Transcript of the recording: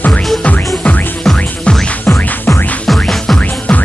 (no speech)